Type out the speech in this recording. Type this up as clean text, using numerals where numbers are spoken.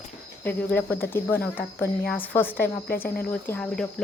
वेगवेगळ्या पद्धतीत बनवतात, पण मी आज फर्स्ट टाईम आपल्या चॅनलवरती हा व्हिडिओ अपलोड.